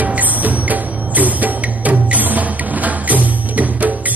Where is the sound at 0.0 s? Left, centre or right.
Right.